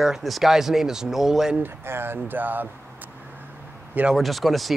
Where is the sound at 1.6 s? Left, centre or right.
Right.